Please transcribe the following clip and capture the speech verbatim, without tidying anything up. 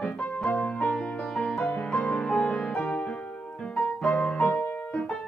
(no speech)